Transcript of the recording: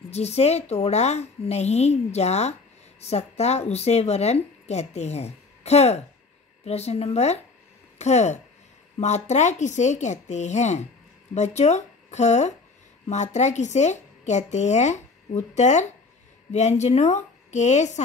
जिसे तोड़ा नहीं जा सकता उसे वर्ण कहते हैं। ख, प्रश्न नंबर ख, मात्रा किसे कहते हैं? बच्चों ख, मात्रा किसे कहते हैं? उत्तर, व्यंजनों के।